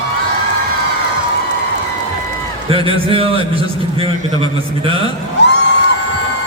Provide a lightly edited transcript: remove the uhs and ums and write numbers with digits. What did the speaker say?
네, 안녕하세요. 엠비셔스 김태형입니다. 반갑습니다.